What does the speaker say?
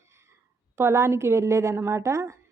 పొలానికి వెళ్ళేదన్నమాట.